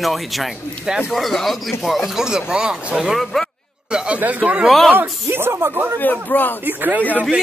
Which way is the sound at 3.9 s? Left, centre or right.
Right.